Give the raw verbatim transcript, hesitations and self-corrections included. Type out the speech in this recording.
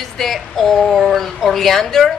The or oleander.